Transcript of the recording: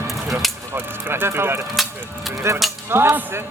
Środki wychodzisz, krać tu jadę. Wiesz, tu nie chodzi. Czas!